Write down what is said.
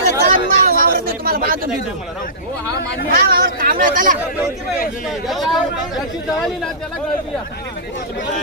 चला, मी माझ्या वावरात नाही तुम्हाला बांधून देतो. हा वावर काम नाही, चला. ज्याची जळाली ना त्याला कळती आता.